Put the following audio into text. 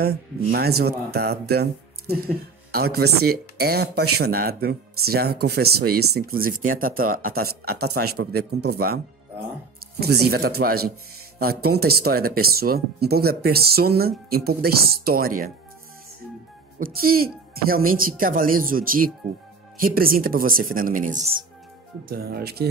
Mais votada, algo que você é apaixonado, você já confessou isso, inclusive tem a tatuagem para poder comprovar. Tá. Inclusive a tatuagem, ela conta a história da pessoa, um pouco da persona e um pouco da história. Sim. O que realmente Cavaleiro Zodíaco representa para você, Fernando Menezes? Puta, acho que